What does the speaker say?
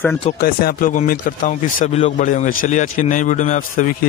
Friend, तो कैसे हैं आप लोग? उम्मीद करता हूं कि सभी लोग बड़े होंगे। चलिए आज की नई वीडियो में आप सभी की।